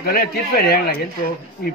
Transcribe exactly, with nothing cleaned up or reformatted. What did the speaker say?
ก็เลยติดไฟแดงน่ะเห็นตัวมี